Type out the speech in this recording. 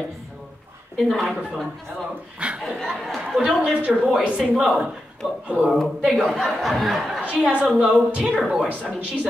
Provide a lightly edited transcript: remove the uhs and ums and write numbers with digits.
In the microphone. Hello. Well, don't lift your voice, sing low. Hello. There you go. She has a low tenor voice. I mean, she's